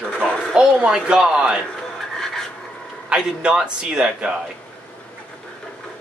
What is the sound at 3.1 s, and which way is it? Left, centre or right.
A man's voice, right.